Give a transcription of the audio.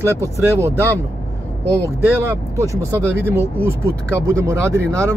Slepo crevo odavno ovog dela. To ćemo sada da vidimo usput kad budemo radili, naravno.